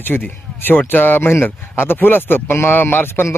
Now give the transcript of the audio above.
होती शेवटच्या महिन्यात. आता फुल असतं, पण मग मार्चपर्यंत.